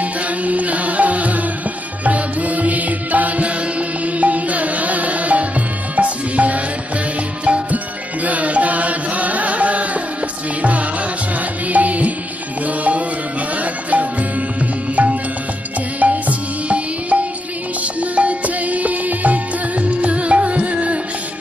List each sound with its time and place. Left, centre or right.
0.0 s music: right
7.7 s music: right